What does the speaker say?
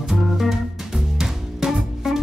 (no speech)